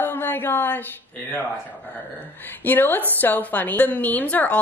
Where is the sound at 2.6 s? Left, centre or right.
Left.